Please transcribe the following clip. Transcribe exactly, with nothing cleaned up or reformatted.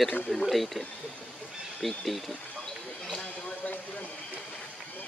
ទៀតទីទៀតពីរទីទៀត។